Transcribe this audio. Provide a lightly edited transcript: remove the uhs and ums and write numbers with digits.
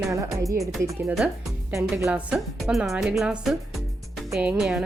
ആണ് അരി എടുത്തിരിക്കുന്നത്, 2 ഗ്ലാസ്. അപ്പോൾ 4 ഗ്ലാസ് തേങ്ങയാണ്.